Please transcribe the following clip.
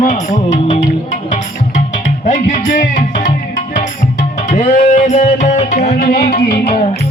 Thank you, Jesus. వేదన కలిగిన.